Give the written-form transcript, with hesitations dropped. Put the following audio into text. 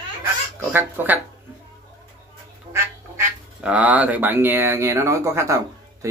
Có khách, có khách. Đó, thì bạn nghe nó nói có khách không? Thì.